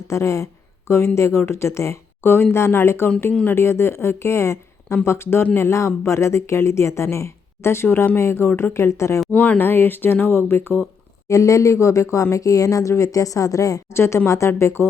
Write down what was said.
ತಾರೆ ಗೋವಿಂದೇಗೌಡ್ರ ಜೊತೆ. ಗೋವಿಂದ, ನಾಳೆ ಕೌಂಟಿಂಗ್ ನಡೆಯೋದಕ್ಕೆ ನಮ್ಮ ಪಕ್ಷದವ್ರನ್ನೆಲ್ಲ ಬರೋದಕ್ಕೆ ಕೇಳಿದ್ಯಾ ತಾನೆ ಅಂತ ಶಿವರಾಮೇಗೌಡರು ಕೇಳ್ತಾರೆ. ಹ್ಞೂ ಅಣ್ಣ, ಎಷ್ಟು ಜನ ಹೋಗ್ಬೇಕು, ಎಲ್ಲೆಲ್ಲಿಗೆ ಹೋಗ್ಬೇಕು, ಆಮೇಲೆ ಏನಾದರೂ ವ್ಯತ್ಯಾಸ ಆದರೆ ಜೊತೆ ಮಾತಾಡಬೇಕು.